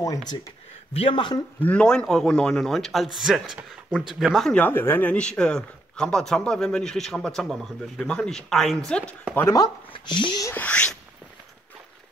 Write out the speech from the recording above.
Wir machen 9,99 € als Set. Und wir machen ja, wir werden ja nicht Rambazamba, wenn wir nicht richtig Rambazamba machen würden. Wir machen nicht ein Set. Warte mal.